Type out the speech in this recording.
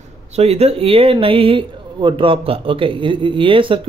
सो इधर ये नहीं वो ड्रॉप का, ओके, ये सर्किट।